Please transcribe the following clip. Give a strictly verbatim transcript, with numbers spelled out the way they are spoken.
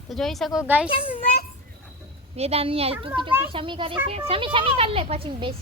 તો જોઈ શકો ગાઈસ, વેદાંતની આજે ટૂંકી ટૂંકી શમી કરી છે. શમી શમી કરી લે, પછી બેસી.